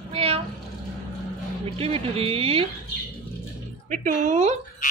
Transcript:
मिट्टू मिट्टू री मिट्टू।